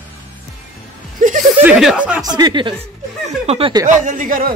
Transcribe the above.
Serious serious. जल्दी करो।